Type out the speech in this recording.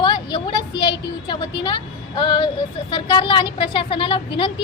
एवढं CITUच्या वतीनं सरकारला आणि प्रशासनाला विनंती.